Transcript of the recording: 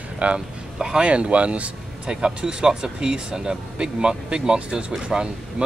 The high-end ones take up 2 slots apiece and are big monsters which run